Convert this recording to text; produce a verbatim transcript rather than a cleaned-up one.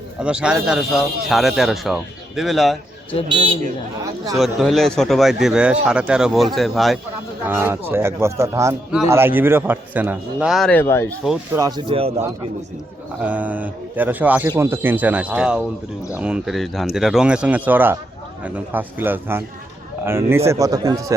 আচ্ছা, সাড়ে তেরোশো। সাড়ে তেরোশো। দিবে না। চোদ্দ হলে ছোট ভাই দিবে, সাড়ে তেরো বলছে ভাই। আচ্ছা, এক বস্তা ধান আর আগিবিরও পাচ্ছে না। না রে ভাই, সত্তর আশি টাকা দাম কিনেছি। তেরোশো আশি পর্যন্ত কিনছেন আজকে? হ্যাঁ, উনত্রিশ দাম। উনত্রিশ ধান, যেটা রঙের সঙ্গে চড়া, একদম ফার্স্ট ক্লাস ধান। আর নিচে কত কিনছেন?